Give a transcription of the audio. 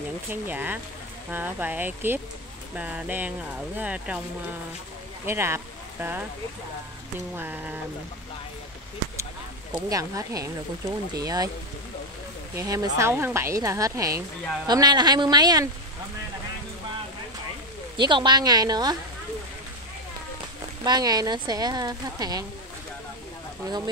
Những khán giả và ekip đang ở trong cái rạp đó, nhưng mà cũng gần hết hạn rồi cô chú anh chị ơi. Ngày 26 tháng 7 là hết hạn. Hôm nay là 20 mấy anh? Hôm nay là 23 tháng 7. Chỉ còn 3 ngày nữa. 3 ngày nữa sẽ hết hạn. Thì không biết.